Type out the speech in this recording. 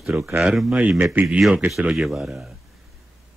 Karma y me pidió que se lo llevara.